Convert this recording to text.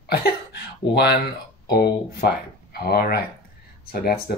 105. All right. So that's the